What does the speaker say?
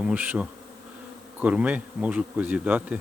Тому що корми можуть поз'їдати.